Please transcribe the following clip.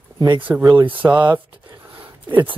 Makes it really soft. It's